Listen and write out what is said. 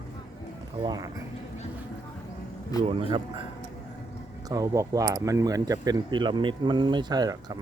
เพราะว่า อยู่นะครับ เขาบอกว่ามันเหมือนจะเป็นพีระมิดมันไม่ใช่หรอกครับ